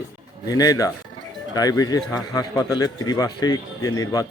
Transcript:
Jhenaidah diabetes হাসপাতালের ত্রিবার্ষিক যে নির্বাচন।